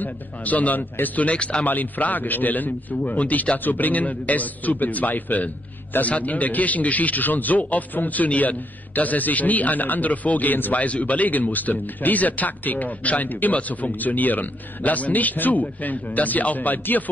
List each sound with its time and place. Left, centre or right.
0.0 s a man's voice: left